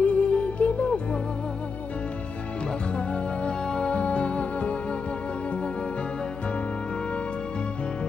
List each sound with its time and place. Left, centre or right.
0.0 s music: left
2.9 s music: left